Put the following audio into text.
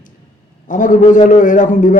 আমাকে বোঝালো এরকম।